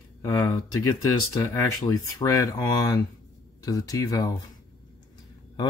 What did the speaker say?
To get this to actually thread on to the T-valve.